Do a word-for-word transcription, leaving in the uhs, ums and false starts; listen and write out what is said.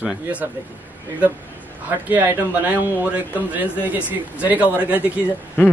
ये सर देखिए एकदम हटके आइटम बनाया हूँ और एकदम रेंज देखिए इसकी जरी का वर्क है देखिए।